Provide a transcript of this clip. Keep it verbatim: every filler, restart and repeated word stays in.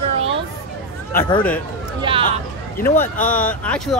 Girls. I heard it. Yeah. Uh, you know what? Uh, actually.